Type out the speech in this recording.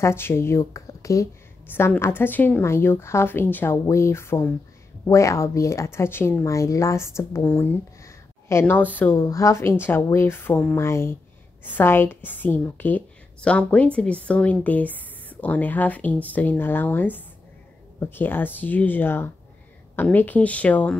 Attach your yoke. Okay, so I'm attaching my yoke half inch away from where I'll be attaching my last bone, and also half inch away from my side seam. Okay, so I'm going to be sewing this on a half inch sewing allowance. Okay, as usual, I'm making sure